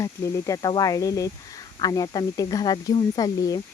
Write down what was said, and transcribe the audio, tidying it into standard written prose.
घातलेले ते आता वाळलेले आहेत आणि आता मी ते घरात घेऊन चालली आहे.